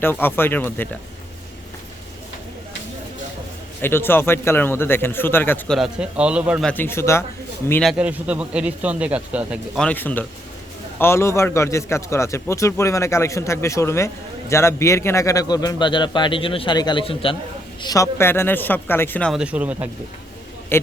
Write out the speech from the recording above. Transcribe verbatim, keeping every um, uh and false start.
এটা অফ হোয়াইটের মধ্যে, এটা এটা হচ্ছে অফ হোয়াইট কালারের মধ্যে দেখেন সুতার কাজ করা আছে, all over matching সুতা, মিনাকারের সুতা এবং এডিস্টোন দিয়ে কাজ করা থাকবে। অনেক সুন্দর all over gorgeous কাজ করা আছে। প্রচুর পরিমাণে কালেকশন থাকবে শোরুমে। যারা বিয়ের কেনাকাটা করবেন বা যারা পার্টির জন্য শাড়ি কালেকশন চান, সব প্যাটার্নের সব কালেকশন আমাদের শোরুমে থাকবে।